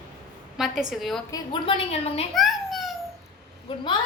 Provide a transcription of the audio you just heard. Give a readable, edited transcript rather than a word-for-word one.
ಮತ್ತೆ ಸಿಗುವ. Okay, good morning ಹೇಳಿ ಮಗನೇ. Good morning.